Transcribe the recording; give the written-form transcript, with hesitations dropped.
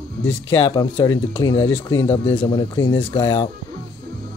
This cap, I'm starting to clean it. I just cleaned up this. I'm going to clean this guy out.